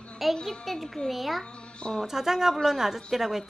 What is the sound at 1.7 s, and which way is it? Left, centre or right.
Speech, left.